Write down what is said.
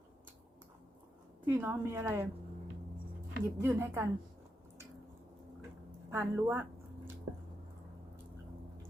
พี่น้องมีอะไร หยิบยื่นให้กัน ผ่านรั้ว